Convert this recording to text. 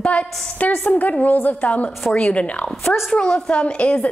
But there's some good rules of thumb for you to know. First rule of thumb is